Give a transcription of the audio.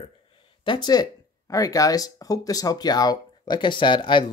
That's it. All right, guys. Hope this helped you out. Like I said, I